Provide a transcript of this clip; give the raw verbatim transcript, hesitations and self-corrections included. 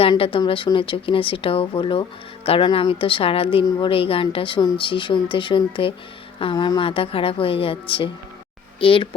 গানটা তোমরা শুনেছো কিনা সেটাও বলো, কারণ আমি তো সারা দিন ভোর এই গানটা শুনছি, শুনতে শুনতে আমার মাথা খারাপ হয়ে যাচ্ছে। এর।